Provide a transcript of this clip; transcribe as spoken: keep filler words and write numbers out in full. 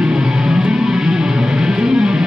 (no speech)